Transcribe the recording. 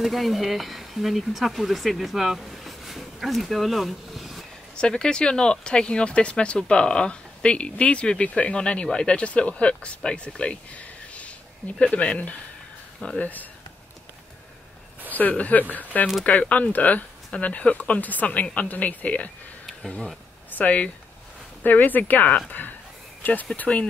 The game here, and then you can tuck all this in as well as you go along. So because you're not taking off this metal bar, these you would be putting on anyway. They're just little hooks basically. And you put them in like this. So the hook then would go under and then hook onto something underneath here. Oh, right. So there is a gap just between.